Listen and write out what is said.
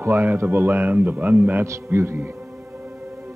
Quiet of a land of unmatched beauty.